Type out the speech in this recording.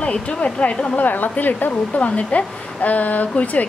ഏറ്റവും ബെറ്ററായിട്ട് നമ്മൾ വെള്ളത്തിലിട്ട് റൂട്ട് വന്നിട്ട് കുഴിച്ച് വെക്കുക.